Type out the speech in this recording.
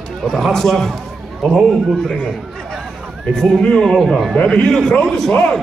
Wat de hartslag omhoog moet brengen. Ik voel hem nu al omhoog gaan. We hebben hier een grote zwaar.